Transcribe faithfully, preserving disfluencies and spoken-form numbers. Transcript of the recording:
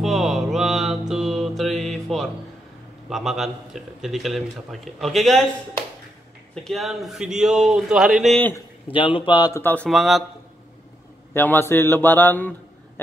Four, one, two, three, four. Lama kan? Jadi kalian bisa pakai. Oke guys, sekian video untuk hari ini. Jangan lupa tetap semangat yang masih lebaran.